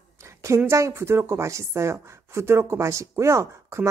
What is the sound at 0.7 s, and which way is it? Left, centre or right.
Speech, right.